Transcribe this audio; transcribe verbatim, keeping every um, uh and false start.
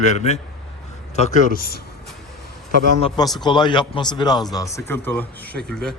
Takıyoruz. Tabi anlatması kolay, yapması biraz daha sıkıntılı. Şu şekilde.